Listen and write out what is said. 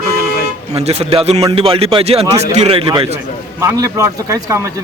गेलं पाहिजे. म्हणजे सध्या अजून मंडी वाढली पाहिजे आणि ती स्थिर राहिली पाहिजे. मागले प्लॉट तर काहीच कामाचे.